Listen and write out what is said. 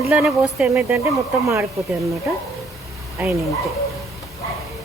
ఇంట్లోనే పోస్తే ఏమైందంటే మొత్తం మాడిపోతాయి అనమాట. అయిన అంతే.